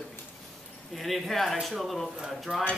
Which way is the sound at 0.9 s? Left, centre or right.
Centre.